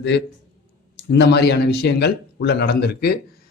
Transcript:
இந்த மாதிரியான விஷயங்கள் உள்ள நடந்திருக்கு.